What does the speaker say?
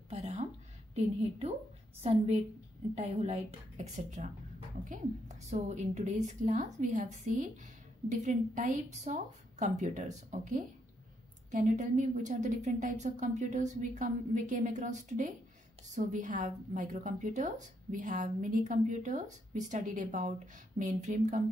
Param, Tinhitu, Sunway Taihulite, etc. Okay, so in today's class we have seen different types of computers. Okay, can you tell me which are the different types of computers we came across today? So we have microcomputers, we have mini computers, we studied about mainframe